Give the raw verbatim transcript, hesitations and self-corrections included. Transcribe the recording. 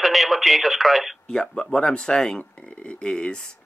The name of Jesus Christ. Yeah, but what I'm saying is.